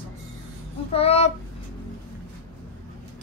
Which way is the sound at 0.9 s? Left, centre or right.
Centre.